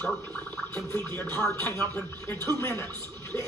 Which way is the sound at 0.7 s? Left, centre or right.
Left.